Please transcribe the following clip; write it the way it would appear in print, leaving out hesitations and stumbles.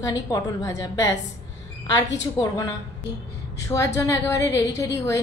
খানি পটল ভাজা, ব্যাস, আর কিছু করব না। শোয়ার জন্য একেবারে রেডি টেডি হয়ে।